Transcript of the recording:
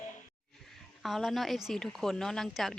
ເອົາລະເນາະ FC ທຸກຄົນເນາະ ຫຼັງຈາກ